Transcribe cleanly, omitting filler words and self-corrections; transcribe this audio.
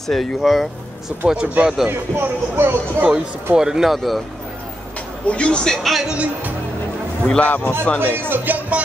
Here, you heard? Support your brother before you support another. Will you sit idly? We live on Sunday.